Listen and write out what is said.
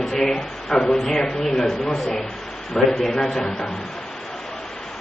अब उन्हें अपनी नज़्मों से भर देना चाहता हूँ।